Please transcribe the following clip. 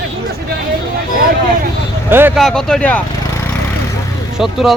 এ কা কত এটা? 70।